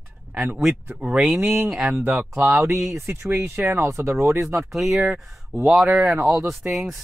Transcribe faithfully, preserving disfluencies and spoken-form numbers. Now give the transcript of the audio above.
And with raining and the cloudy situation, also the road is not clear, water and all those things.